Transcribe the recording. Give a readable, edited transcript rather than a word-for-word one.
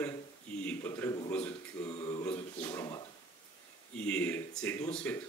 І потребу в розвитку громад. І цей досвід.